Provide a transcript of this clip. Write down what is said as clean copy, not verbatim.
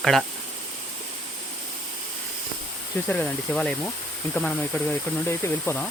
ఇక్కడ చూసారు కదండి శివాలయము. ఇంకా మనం ఇక్కడ నుండి అయితే వెళ్ళిపోదాం.